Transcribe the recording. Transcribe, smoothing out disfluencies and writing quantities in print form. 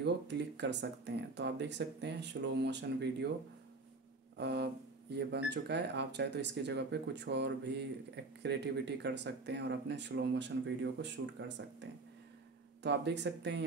को क्लिक कर सकते हैं। तो आप देख सकते हैं slow motion video ये बन चुका है। आप चाहे तो इसकी जगह पे कुछ और भी क्रिएटिविटी कर सकते हैं और अपने slow motion video को शूट कर सकते हैं। तो आप देख सकते हैं।